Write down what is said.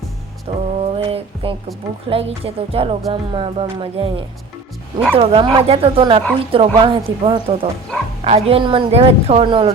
તો હવે કંઈક ભૂખ લાગી છે, તો ચાલો ગામમાં બામમાં જઈએ. મિત્રો, ગામમાં જતો તો ના કૂતરો પાસેથી ભણતો હતો. આ જોઈને મને દેવ જ ખબરનો ઓલો.